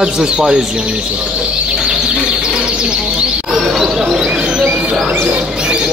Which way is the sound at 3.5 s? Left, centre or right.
Centre.